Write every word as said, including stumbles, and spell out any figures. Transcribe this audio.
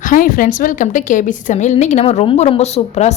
Hi friends, welcome to K B C சமையல். இன்றைக்கி நம்ம ரொம்ப ரொம்ப சூப்பராக.